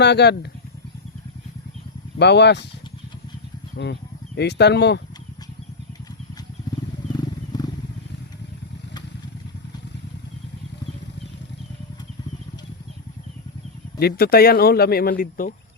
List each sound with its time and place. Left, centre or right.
0.0 s speech: left
2.1 s speech: left
4.4 s speech: left
7.1 s wild animals: centre
14.0 s speech: left